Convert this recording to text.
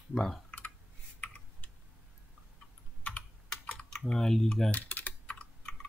Bằng hai ligand.